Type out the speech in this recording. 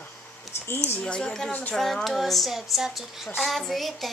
It's easy. All you gotta do is turn it on and then press everything.